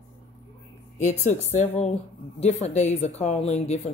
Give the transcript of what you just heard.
It took several different days of calling different